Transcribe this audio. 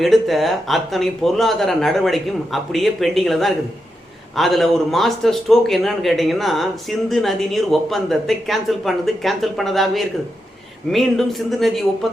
எடுத்த அத்தனை பொருளாதார நடவடிக்கையும் அப்படியே பெண்டிங்கில் தான் இருக்குது. அதில் ஒரு மாஸ்டர் ஸ்ட்ரோக் என்னன்னு கேட்டிங்கன்னா, சிந்து நதிநீர் ஒப்பந்தத்தை கேன்சல் பண்ணதாகவே இருக்குது. மீண்டும் சிந்து நதி ஒப்பந்தம்.